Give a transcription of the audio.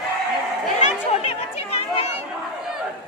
छोटे बच्चे कहाँ गए?